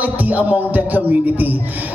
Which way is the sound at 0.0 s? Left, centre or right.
Right.